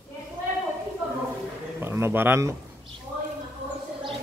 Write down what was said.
Para no pararnos.